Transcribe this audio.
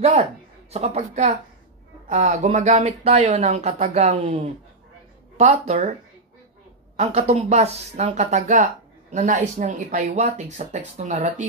God. So kapag gumagamit tayo ng katagang Pater, ang katumbas ng kataga na nais niyang ipahiwatig sa teksto naratibo.